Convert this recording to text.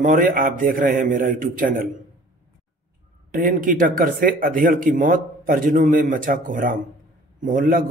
मौर्य, आप देख रहे हैं मेरा YouTube channel. Train की टक्कर से अधेड़ की मौत, परिजनों में मचा कोहराम। मोहल्ला।